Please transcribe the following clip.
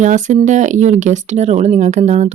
യാസിന്റെ ഈ ഒരു ഗസ്റ്റിന്റെ റോള് നിങ്ങൾക്ക് എന്താണ്